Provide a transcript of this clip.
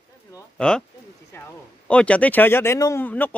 Ua cas teb chaws cov dev noob.